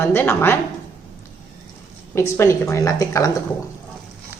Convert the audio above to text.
வந்து நம்ம மிக்ஸ் பண்ணிக்கிறோம், எல்லாத்தையும் கலந்துக்குவோம்.